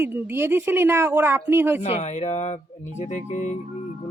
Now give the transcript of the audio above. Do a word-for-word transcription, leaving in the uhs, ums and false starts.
দিয়ে দিছিলি না ওরা আপনি হয়েছে? না, এরা নিজে থেকে।